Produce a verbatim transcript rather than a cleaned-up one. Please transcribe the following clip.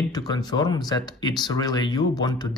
To confirm that it's really you want to.